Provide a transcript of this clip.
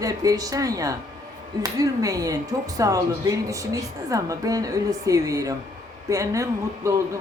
Perişan ya. Üzülmeyin. Çok sağ olun. Beni Kimse çıkmadı. düşünüyorsunuz ama ben öyle seviyorum. Benim mutlu olduğum.